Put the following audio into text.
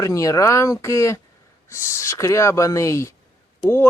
Рамки, шкрябаний.